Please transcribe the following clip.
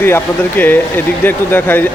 আপনাদেরকে এদিক দিয়ে একটু দেখাই।